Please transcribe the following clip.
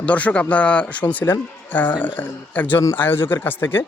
দর্শক, আপনারা শুনছিলেন একজন আয়োজকের কাছ থেকে।